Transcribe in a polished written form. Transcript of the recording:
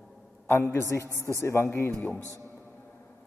Angesichts des Evangeliums.